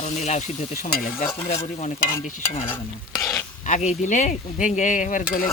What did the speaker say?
কারণ এই লাউ সিদ্ধ হতে সময় লাগবে, আর কুমড়া বড়ি মনে করেন বেশি সময় লাগে না, আগেই দিলে ভেঙে এবার গলে।